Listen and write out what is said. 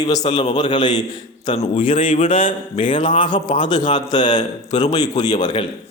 வஸல்லம் அவர்களை தன் உயிரை விட மேலாக பாதுகாத்த பெருமைக்குரியவர்கள்.